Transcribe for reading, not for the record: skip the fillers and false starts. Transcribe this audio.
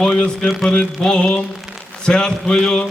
Обов'язки перед Богом, церквою.